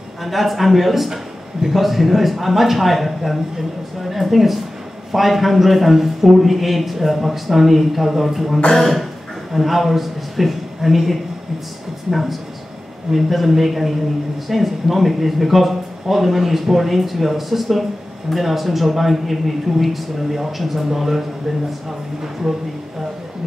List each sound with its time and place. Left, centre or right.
0.2 s a man's voice: centre